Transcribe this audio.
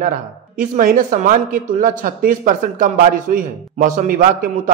रहा। इस महीने सामान्य की तुलना 36% कम बारिश हुई है। मौसम विभाग के मुताबिक।